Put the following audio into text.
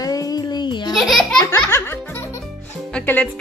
Australia. Okay, let's